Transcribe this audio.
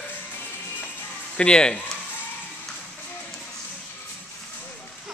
Kanye.